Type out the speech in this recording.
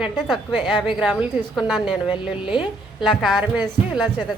అంటే తక్కువే, 50 గ్రాములు తీసుకున్నాను నేను వెల్లుల్లి. ఇలా కారం వేసి ఇలా.